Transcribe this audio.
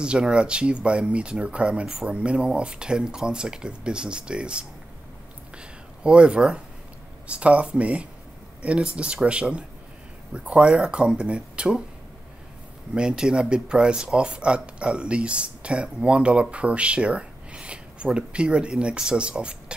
Is generally achieved by meeting the requirement for a minimum of 10 consecutive business days. However, staff may, in its discretion, require a company to maintain a bid price of at least $1 per share for the period in excess of